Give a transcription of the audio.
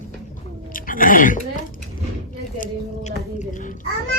Ya gerî.